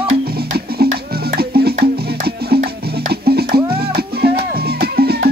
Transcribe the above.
(no speech)